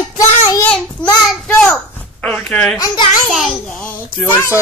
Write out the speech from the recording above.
Science Metal. Okay. And I Do you like